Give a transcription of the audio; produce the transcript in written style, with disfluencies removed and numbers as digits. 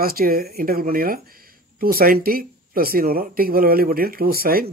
Cos D integral பண்ணிங்கன்னா 2 sin t plus சின்னு வரும். டிக்கு பதில் வேல்யூ போட்டீங்கன்னா 2 sin.